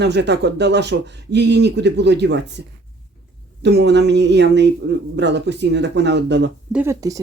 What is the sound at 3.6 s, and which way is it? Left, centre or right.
Speech, right.